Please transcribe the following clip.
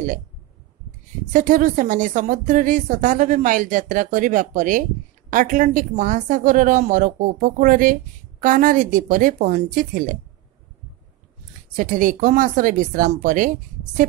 ସେଠାରୁ ସେମାନେ ସମୁଦ୍ରରେ 97 ମାଇଲ ଯାତ୍ରା କରିବା ପରେ ଆଟଲାଣ୍ଟିକ୍ ମହାସାଗରର ମରକ୍କୋ ଉପକୂଳରେ କାନାରୀ ଦ୍ୱୀପରେ ପହଞ୍ଚିଥିଲେ। ସେଠାରେ ଏକ ମାସର ବିଶ୍ରାମ ପରେ ସେ।